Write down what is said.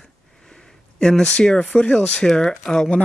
In the Sierra foothills here,